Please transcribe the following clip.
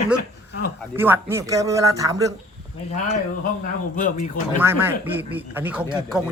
ลึก พี่วัดนี่แกเวลาถามเรื่อง ไม่ใช่ห้องน้ำผมเพื่อมีคน ไม่พี่อันนี้เขากินกล้อง